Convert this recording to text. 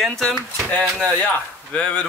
Kent hem. En ja, we hebben de